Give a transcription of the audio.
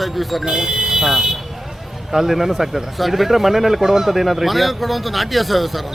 ಇದ್ದೀವಿ ಸರ್ ನಾವು. ಹಾಂ, ಕಾಲದಿಂದನೂ ಸಾಕ್ತಿದ್ರ. ಇದು ಬಿಟ್ಟರೆ ಮನೆಯಲ್ಲಿ ಕೊಡುವಂಥದ್ದು ಏನಾದರೂ ಇದೆಯಾ? ಮನೆಯಲ್ಲಿ ಕೊಡುವಂಥ ನಾಟಿ ಹಸು ಸರ್.